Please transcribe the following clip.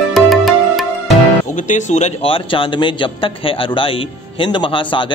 उगते सूरज और चांद में जब तक है अरुणाई, हिंद महासागर।